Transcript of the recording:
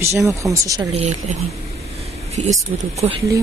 بيجامة ب15 ريال اهي، في أسود وكحلي.